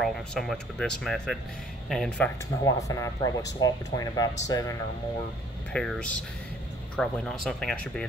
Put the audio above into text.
Problem so much with this method. And in fact, my wife and I probably swap between about 7 or more pairs. Probably not something I should be